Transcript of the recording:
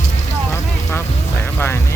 ปั๊บปั๊บใส่เข้าไปนี่